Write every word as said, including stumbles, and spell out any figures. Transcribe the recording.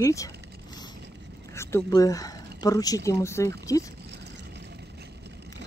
Чтобы поручить ему своих птиц.